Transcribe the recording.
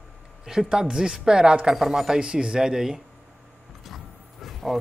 Ele tá desesperado, cara, para matar esse Zed aí.